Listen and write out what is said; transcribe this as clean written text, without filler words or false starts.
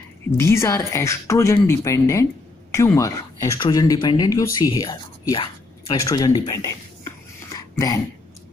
These are estrogen dependent tumor. Estrogen dependent, you see here. Yeah, estrogen dependent. Then